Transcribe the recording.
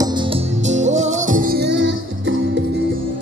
Oh, yeah.